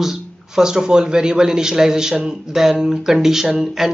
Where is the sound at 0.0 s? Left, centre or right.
Centre.